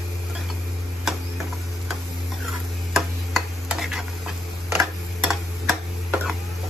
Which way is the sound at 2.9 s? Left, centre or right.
Centre.